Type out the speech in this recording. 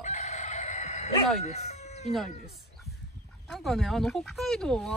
いないです。いないです。なんかね、北海道は。